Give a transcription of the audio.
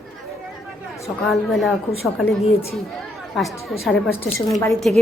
সকালবেলা খুব সকালে গিয়েছি, 5টা 5:30টার সময় বাড়ি থেকে।